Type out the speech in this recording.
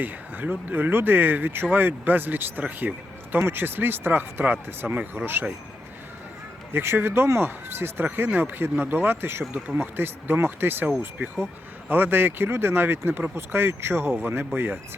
Люди відчувають безліч страхів, в тому числі й страх втрати самих грошей. Якщо відомо, всі страхи необхідно долати, щоб домогтися успіху, але деякі люди навіть не припускають, чого вони бояться.